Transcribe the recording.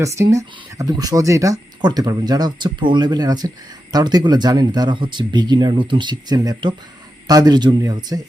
Interesting না? আপনি খুব সহজে এটা করতে পারবেন। যারা হচ্ছে প্রো লেভেলের আছেন তারা তো এগুলো জানেন, যারা হচ্ছে বিগিনার নতুন শিখছেন ল্যাপটপ তাদের জন্য হচ্ছে।